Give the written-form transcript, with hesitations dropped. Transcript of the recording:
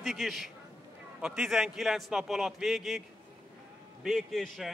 Eddig is a 19 nap alatt végig békésen.